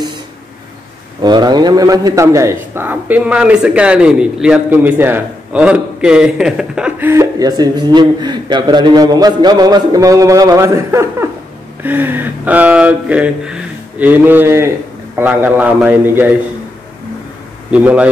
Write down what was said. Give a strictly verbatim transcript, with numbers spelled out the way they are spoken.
Orangnya memang hitam guys, tapi manis sekali ini. Lihat kumisnya. Oke. Ya senyum-senyum, nggak berani ngomong mas, nggak mau mas, nggak mau ngomong apa mas. Oke, ini pelanggan lama ini guys. Dimulai.